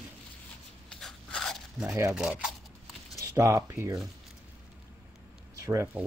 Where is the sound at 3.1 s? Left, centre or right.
Right.